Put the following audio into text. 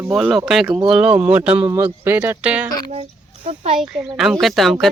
બોલો, કંઈક બોલો, મોઢામાં મગ પહેરટે. પપ્પા કે આમ કરતા, આમ કરતા.